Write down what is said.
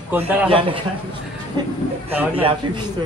कोणता गाव?